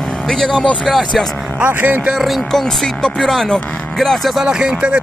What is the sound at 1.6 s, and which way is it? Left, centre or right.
Speech, right.